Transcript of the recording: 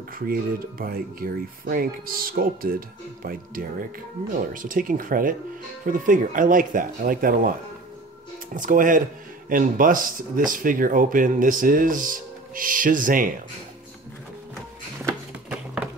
Created by Gary Frank, sculpted by Derek Miller. So taking credit for the figure. I like that. I like that a lot. Let's go ahead and bust this figure open. This is Shazam.